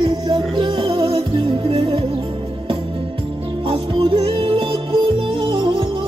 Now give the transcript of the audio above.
Și-am tras din greu, aș muri în locul lor.